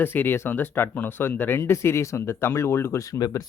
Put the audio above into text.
Serious வந்து start பண்ணுவோம். So இந்த ரெண்டு சீரியஸ் வந்து தமிழ் old question paper.